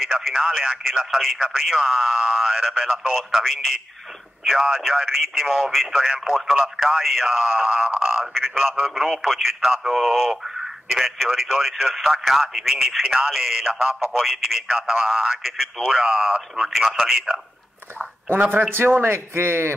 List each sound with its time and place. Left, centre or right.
0.3 s speech: centre
0.8 s speech: centre
2.0 s speech: centre
4.7 s speech: centre
7.6 s speech: centre
8.3 s speech: centre
14.1 s speech: centre
16.7 s speech: centre
18.3 s a man's voice: right